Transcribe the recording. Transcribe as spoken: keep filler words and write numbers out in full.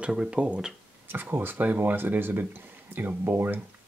To report. Of course, flavor-wise it is a bit, you know, boring.